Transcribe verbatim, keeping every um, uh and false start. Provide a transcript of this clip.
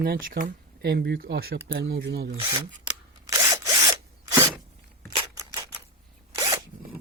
Çıkan en büyük ahşap delme ucunu alıyorum şu an.